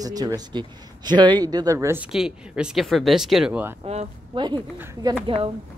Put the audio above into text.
Is it too risky? Should I do the risky, risk it for biscuit or what? Wait, we got to go.